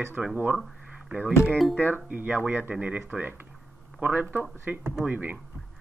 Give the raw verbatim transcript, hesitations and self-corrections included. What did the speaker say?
Esto en Word, le doy Enter y ya voy a tener esto de aquí. ¿Correcto? Sí, muy bien.